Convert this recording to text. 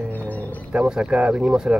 Estamos acá, vinimos a la